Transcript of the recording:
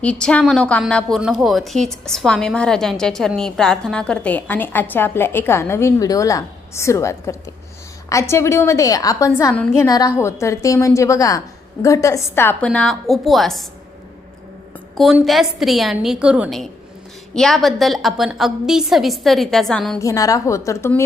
इच्छा मनोकामना पूर्ण होत हीच स्वामी महाराजांच्या चरणी प्रार्थना करते आणि आजच्या आपल्या एका नवीन व्हिडिओला सुरुवात करते. आजच्या व्हिडिओमध्ये आपण जाणून घेणार आहोत तर ते म्हणजे बघा, घटस्थापना उपवास कोणत्या स्त्रियांनी करू नये याबद्दल आपण अगदी सविस्तररित्या जाणून घेणार आहोत. तर तुम्ही